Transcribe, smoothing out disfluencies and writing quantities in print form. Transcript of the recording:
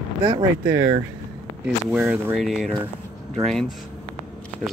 That right there is where the radiator drains. There's